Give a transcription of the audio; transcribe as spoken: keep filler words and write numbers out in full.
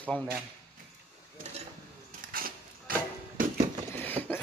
Phone down.